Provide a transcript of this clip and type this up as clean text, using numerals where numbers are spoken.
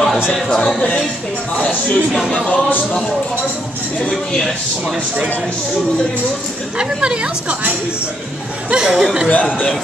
Everybody else got ice.